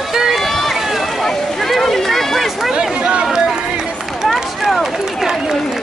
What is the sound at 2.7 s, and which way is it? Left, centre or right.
Chatter, centre.